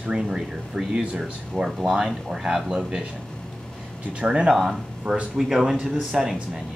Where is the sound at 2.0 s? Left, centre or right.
Centre.